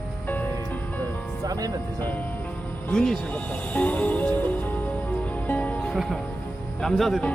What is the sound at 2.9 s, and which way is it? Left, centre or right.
Speech, centre.